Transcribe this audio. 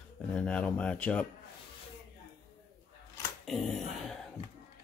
And then that'll match up. And